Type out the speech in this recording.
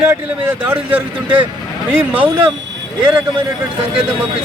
మైనార్టీల మీద దాడులు జరుగుతుంటే మీ మౌనం ఏ రకమైనటువంటి సంకేతం పంపిస్తుంది?